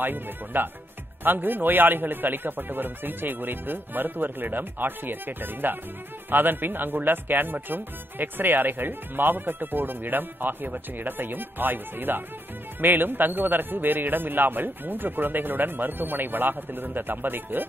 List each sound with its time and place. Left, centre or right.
0.0 s speech: right